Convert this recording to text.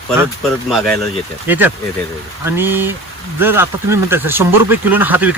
परत परत मागायला येतात. येतात. येतात. आणि जर आता तुम्ही म्हणताय सर 100 रुपये किलोने हात.